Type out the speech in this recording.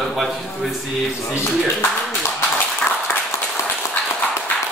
What we see here.